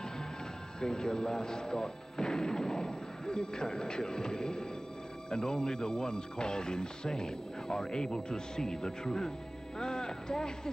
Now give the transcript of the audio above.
Think your last thought. You can't kill me. And only the ones called insane are able to see the truth. Death.